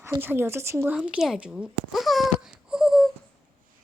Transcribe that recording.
항상 여자친구와 함께하죠. 하하, 호호호.